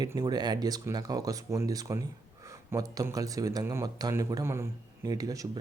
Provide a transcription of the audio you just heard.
వీటిని కూడా యాడ్ చేసుకున్నాక ఒక స్పూన్ తీసుకొని మొత్తం కలిసే విధంగా మొత్తాన్ని కూడా మనం నీట్గా శుభ్రంగా.